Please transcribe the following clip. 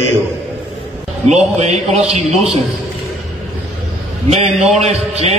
Los vehículos sin luces, menores.